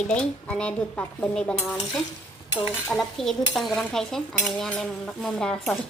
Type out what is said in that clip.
દહીં અને દૂધ પાક બંને બનાવવાનું છે, તો અલગથી એ દૂધ પણ ગરમ થાય છે અને અહીંયા મેં મમરા, સોરી.